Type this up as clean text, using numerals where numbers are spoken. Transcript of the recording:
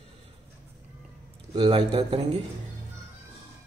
Lighter करेंगे।